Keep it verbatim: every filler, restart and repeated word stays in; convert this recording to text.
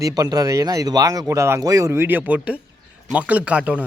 இது பண்ணுறாரு. ஏன்னா இது வாங்கக்கூடாது, அங்கே போய் ஒரு வீடியோ போட்டு மக்களுக்கு காட்டணும்.